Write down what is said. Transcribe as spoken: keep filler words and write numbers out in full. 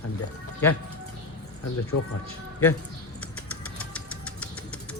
Hem de gel. Hem de çok aç. Gel.